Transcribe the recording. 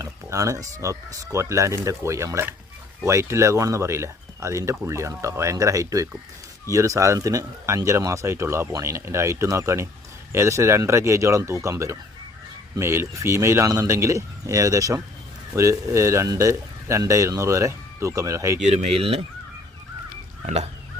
ആണ് സ്കോട്ട്ലാൻഡിന്റെ കോഴി, നമ്മളെ വൈറ്റ് ലഗോൺ എന്ന് പറയില്ലേ, അതിന്റെ പുള്ളിയാണ് കേട്ടോ. ഭയങ്കര ഹൈറ്റ് വയ്ക്കും. ഈ ഒരു സാധനത്തിന് 5.5 മാസമായിട്ടുള്ളൂ ആ പോണേന്. അതിന്റെ ഹൈറ്റ് നോക്കുകയാണെങ്കിൽ ഏകദേശം 2.5 kg തൂക്കം വരും മെയിൽ. ഫീമെയിലാണെന്നുണ്ടെങ്കിൽ ഏകദേശം ഒരു 2, 2.200 വരെ തൂക്കം വരും. ഹൈറ്റ് ഈ ഒരു മെയിലിന് വേണ്ട.